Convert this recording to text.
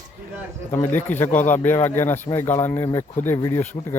તમે દેખી શકો છો, આ 2 વાગ્યાના સમયગાળાની મેં ખુદે વિડીયો શૂટ.